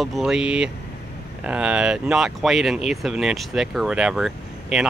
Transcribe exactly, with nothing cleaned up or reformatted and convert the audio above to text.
Uh, not quite an eighth of an inch thick or whatever. And